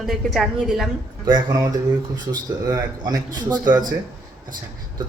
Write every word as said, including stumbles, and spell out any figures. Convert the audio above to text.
তোমাদেরকে জানিয়ে দিলাম। তো এখন আমাদের বেবি খুব সুস্থ, অনেক সুস্থ আছে। আচ্ছা, তো।